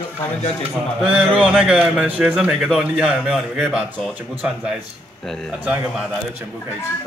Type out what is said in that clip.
旁边就要结束嘛。对对，如果那个你们学生每个都很厉害，有没有？你们可以把轴全部串在一起，对对。装一个马达就全部可以一起动。